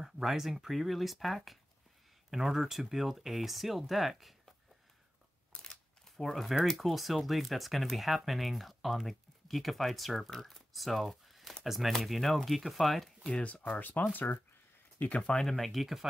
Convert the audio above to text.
Rising pre-release pack in order to build a sealed deck for a very cool sealed league that's going to be happening on the Geekified server. So, as many of you know, Geekified is our sponsor. You can find them at geekified.